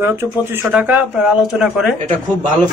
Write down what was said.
হচ্ছে 2500 টাকা, আপনার আলোচনা করে। এটা খুব ভালো।